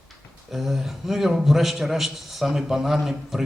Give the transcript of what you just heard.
Ну і врешті-решт, самий банальний приклад.